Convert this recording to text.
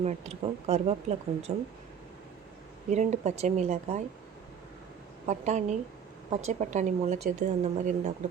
எடுத்துருக்கோம். கருவேப்பிலை கொஞ்சம், 2 பச்சை மிளகாய், பட்டாணி, பச்சை பட்டாணி முளைச்சது அந்த மாதிரி இருந்தால் கூட.